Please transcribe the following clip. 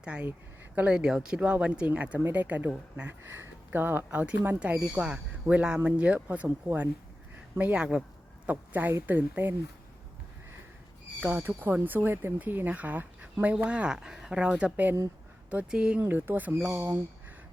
ใจ ก็เลยเดี๋ยวคิดว่าวันจริงอาจจะไม่ได้กระโดดนะ ก็เอาที่มั่นใจดีกว่า เวลามันเยอะพอสมควร ไม่อยากแบบตกใจตื่นเต้น ก็ทุกคนสู้ให้เต็มที่นะคะ ไม่ว่าเราจะเป็นตัวจริงหรือตัวสำรอง